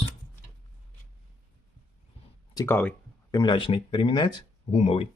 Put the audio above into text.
Цікавий темлячний ремінець, гумовий.